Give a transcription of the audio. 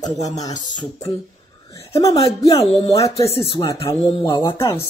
Kan wá máa sunkún. Ẹ má máa gbé àwọn ọmọ actresses wa àtàwọn ọmọ àwa tá à ń.